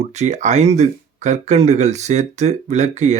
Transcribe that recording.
ஊற்றி 5 கற்கண்டுகள் சேர்த்து விளக்கு.